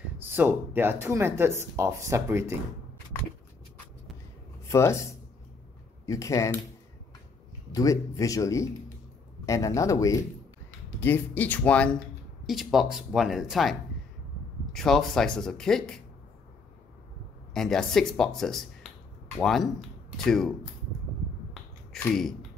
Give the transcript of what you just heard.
So there are two methods of separating. First, you can do it visually, and another way, give each box one at a time. 12 slices of cake, and there are 6 boxes. 1, 2, 3,